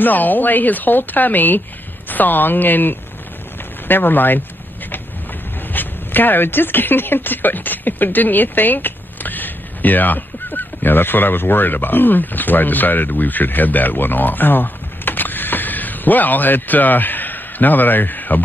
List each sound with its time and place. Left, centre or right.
0.0 s speech: left
5.7 s speech: left